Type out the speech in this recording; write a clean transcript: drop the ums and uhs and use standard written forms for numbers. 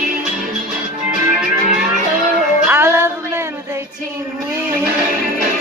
I love a man with 18 wheels.